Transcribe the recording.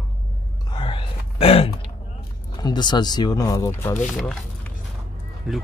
239 ҳазор пробег дорад.